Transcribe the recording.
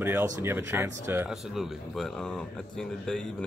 Else and you have a chance to. Absolutely. But at the end of the day, even